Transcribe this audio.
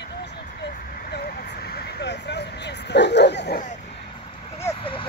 Должен тебе никуда отсюда выбегать. Сразу место. Место.